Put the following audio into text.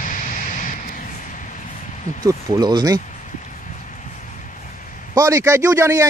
Tud pulózni. Palika, egy ugyanilyen.